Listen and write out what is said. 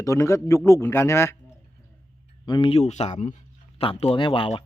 ตัวนึงก็ยกลูกเหมือนกันใช่ไหม มันมีอยู่สามตัวไงวาวอะ